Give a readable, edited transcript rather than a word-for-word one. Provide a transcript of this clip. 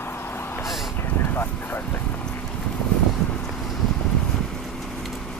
Heading 265, 256.